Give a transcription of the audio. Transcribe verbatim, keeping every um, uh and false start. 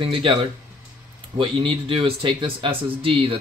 Together. What you need to do is take this S S D that's